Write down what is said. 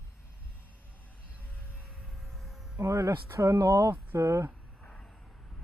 Alright, let's turn off the